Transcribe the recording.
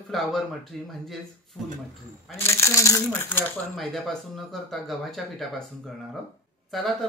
Flower मठरी म्हणजेच फुल मठरी. आणि मुख्य म्हणजे ही मठरी आपण मैद्यापासून न करता गव्हाच्या पिठापासून करणार आहोत. चला तर.